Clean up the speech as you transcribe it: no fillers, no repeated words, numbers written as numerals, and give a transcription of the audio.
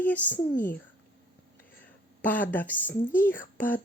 Сніг. Падав сніг, падав.